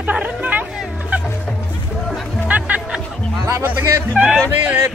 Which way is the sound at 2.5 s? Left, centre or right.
Right.